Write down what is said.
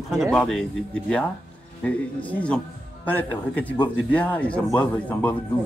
En train de boire des bières. Et ici, ils ont pas la... Après, quand ils boivent des bières, ils en boivent.